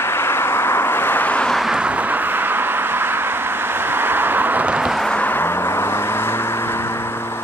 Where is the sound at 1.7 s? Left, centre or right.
Centre.